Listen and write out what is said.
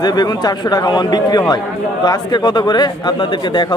যে বেগুন 400 টাকা মন বিক্রি হয়। তো আজকে কত করে আপনাদেরকে দেখাবো।